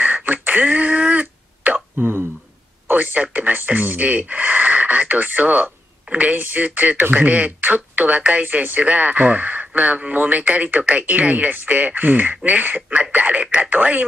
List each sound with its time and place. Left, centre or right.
0.0 s throat clearing: right
2.0 s a sound: right
2.9 s speech: right